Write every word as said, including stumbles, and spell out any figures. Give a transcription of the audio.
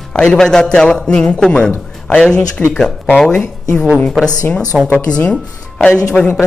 Aí ele vai dar a tela nenhum comando. Aí a gente clica Power e volume para cima, só um toquezinho. Aí a gente vai vir para